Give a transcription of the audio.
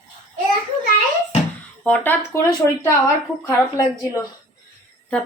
দেখো গাইস, হঠাৎ করে শরীরটা আবার খুব খারাপ লাগছিল।